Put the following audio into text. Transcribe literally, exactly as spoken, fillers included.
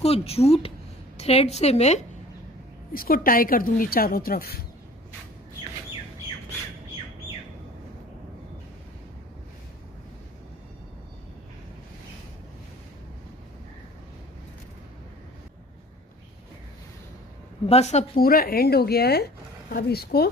को jute thread से मैं इसको टाई कर दूंगी चारों तरफ। बस अब पूरा एंड हो गया है। अब इसको।